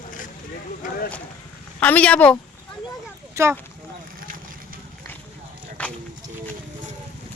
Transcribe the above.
আমি যাব, চ।